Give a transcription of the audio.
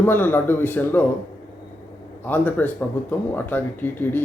తిరుమల లడ్డు విషయంలో ఆంధ్రప్రదేశ్ ప్రభుత్వం అట్లాగే టీటీడీ.